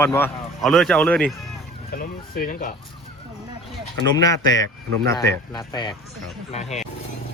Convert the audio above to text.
อนวะเอาเลยจะเอาเลยนี่ ขนมซื้อยังก่อน ขนมหน้าแตกขนมหน้าแตก หน้าแตก ครับ หน้าแหก